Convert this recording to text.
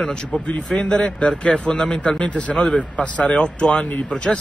Non ci può più difendere perché fondamentalmente se no deve passare 8 anni di processo.